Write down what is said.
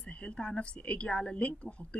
سهلت على نفسي، اجي على ال link واحط.